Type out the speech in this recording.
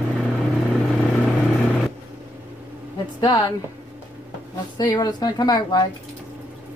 It's done. Let's see what it's going to come out like.